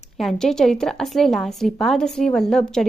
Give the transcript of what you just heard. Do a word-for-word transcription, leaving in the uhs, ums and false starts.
यांचे चरित्र असलेला श्रीपाद श्री वल्लभ चरित्र.